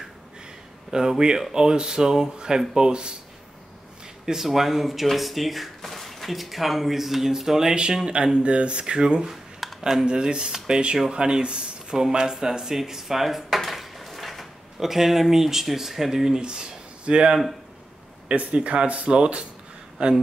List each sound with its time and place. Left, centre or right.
0.9 s speech: centre
4.3 s speech: centre
7.9 s speech: right
9.3 s a sound: centre
10.0 s speech: right
16.3 s speech: right